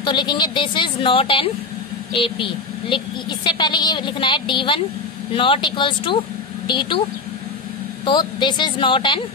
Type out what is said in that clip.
तो लिखेंगे this is not an AP। इससे पहले ये लिखना है D1 not equals to D2, तो this is not an.